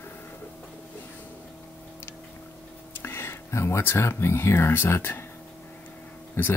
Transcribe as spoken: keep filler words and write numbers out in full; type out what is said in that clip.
Now what's happening here is that is that